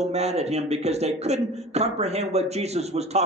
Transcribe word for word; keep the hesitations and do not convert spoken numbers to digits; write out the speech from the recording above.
Mad at him because they couldn't comprehend what Jesus was talking.